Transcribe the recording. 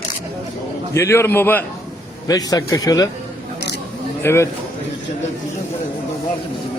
Geliyorum baba. 5 dakika şöyle. Evet.